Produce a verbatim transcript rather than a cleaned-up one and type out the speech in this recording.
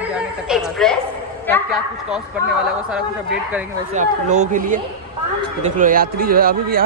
जाने तक का रास्ता का क्या कुछ कॉस्ट पड़ने वाला है वो सारा कुछ अपडेट करेंगे वैसे आप लोगों के लिए। तो देख लो यात्री जो है अभी भी यहाँ।